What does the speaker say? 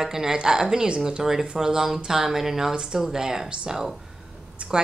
I've been using it already for a long time. I don't know, it's still there, so it's quite